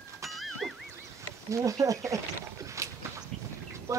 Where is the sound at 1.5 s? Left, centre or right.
Right.